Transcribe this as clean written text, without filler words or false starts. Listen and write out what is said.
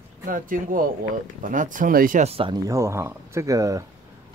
那经过我把它撑了一下伞以后哈，这个。